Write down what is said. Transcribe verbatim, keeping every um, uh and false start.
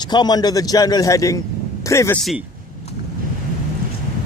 Come under the general heading privacy.